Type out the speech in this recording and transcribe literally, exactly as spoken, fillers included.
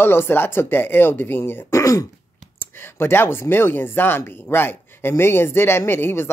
Lolo said, I took that L, Davinia. But that was Millions Zombie, right? And Millions did admit it. He was